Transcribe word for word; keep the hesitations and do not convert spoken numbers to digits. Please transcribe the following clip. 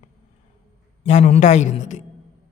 ഞാൻ ഉണ്ടായിരുന്നത്.